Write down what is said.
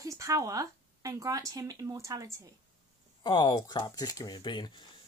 His power and grant him immortality. Oh crap, just give me a bean.